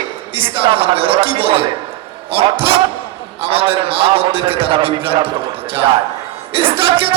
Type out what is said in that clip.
ইসলাম হারবে। ওরা কি বলে? অর্থাৎ আমাদের মা বোনদেরকে তারা বিভ্রান্ত করতে চায়, ইসলামকে।